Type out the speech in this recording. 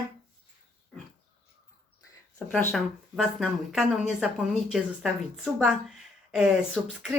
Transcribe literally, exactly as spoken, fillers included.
Zapraszam Was na mój kanał. Nie zapomnijcie zostawić suba, e, subskrypcji.